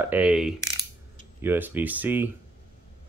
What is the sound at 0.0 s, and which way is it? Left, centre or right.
Mechanisms, centre.